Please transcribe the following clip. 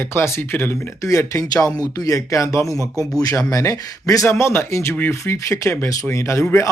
Classy ဖြစ်တယ်လို့မြင်တယ်သူ့ရဲ့ထိန်းကျောင်းမှုသူ့ရဲ့ကန်သွားမှုမှာ composure မှန်တယ်။ Mason Mount က injury free ဖြစ်ခဲ့မယ်ဆိုရင်ဒါ Ruben.